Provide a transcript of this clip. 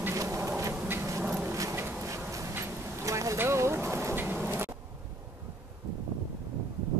Why, hello.